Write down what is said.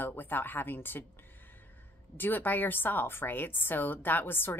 Without having to do it by yourself, right? So that was sort